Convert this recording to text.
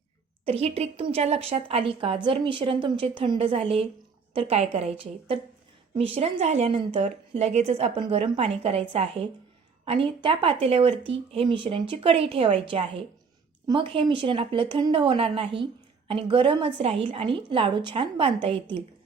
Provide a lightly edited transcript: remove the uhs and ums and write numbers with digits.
तर ही ट्रिक तुमच्या लक्षात आली का? जर मिश्रण तुमचे थंड झाले तर काय करायचे? तर मिश्रण झाल्यानंतर लगेचच आपण गरम पाणी करायचं आहे आणि त्या पातेल्यावरती हे मिश्रणची कढई ठेवायची आहे. मग हे मिश्रण आपलं थंड होणार नाही आणि गरमच राहील आणि लाडू छान बांधता येतील.